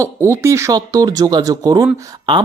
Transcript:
অতি সত্বর যোগাযোগ করুন।